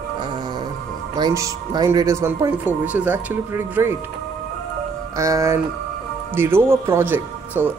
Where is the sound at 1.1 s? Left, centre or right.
Centre.